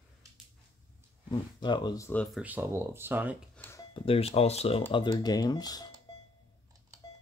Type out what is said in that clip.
That was the first level of Sonic, but there's also other games.